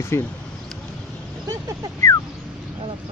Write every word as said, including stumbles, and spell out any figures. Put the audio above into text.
Film.